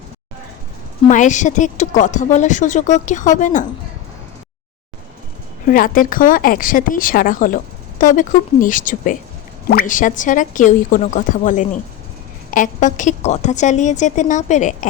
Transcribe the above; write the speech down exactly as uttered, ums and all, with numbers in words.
মায়ের সাথে একটু কথা বলার সুযোগও কি হবে না? রাতের খাওয়া একসাথেই সারা হলো, তবে খুব নিশ্চুপে। নিশাদ ছাড়া কেউই কোনো কথা বলেনি। একপাক্ষিক কথা চালিয়ে যেতে না পেরে।